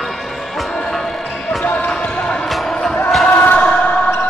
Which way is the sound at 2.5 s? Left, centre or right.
Centre.